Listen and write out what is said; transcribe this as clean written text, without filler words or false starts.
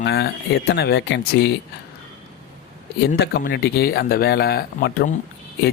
எத்தனை வேக்கன்சி, எந்த கம்யூனிட்டிக்கு அந்த வேலை மற்றும்.